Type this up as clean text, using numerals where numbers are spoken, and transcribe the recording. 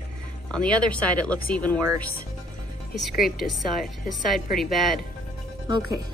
On the other side, it looks even worse. He scraped his side pretty bad. Okay.